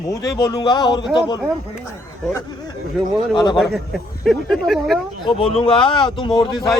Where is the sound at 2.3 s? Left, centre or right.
Centre.